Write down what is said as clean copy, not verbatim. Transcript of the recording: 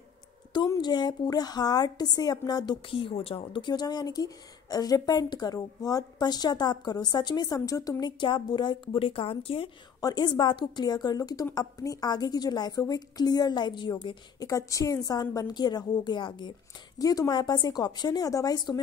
तुम जो है पूरे हार्ट से अपना दुखी हो जाओ, दुखी हो जाओ यानी कि रिपेंट करो, बहुत पश्चाताप करो, सच में समझो तुमने क्या बुरे काम किए और इस बात को क्लियर कर लो कि तुम अपनी आगे की जो लाइफ है वो एक क्लियर लाइफ जियोगे, एक अच्छे इंसान बन के रहोगे आगे। ये तुम्हारे पास एक ऑप्शन है, अदरवाइज तुम्हें।